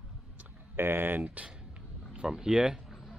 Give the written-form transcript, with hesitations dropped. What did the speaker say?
And from here,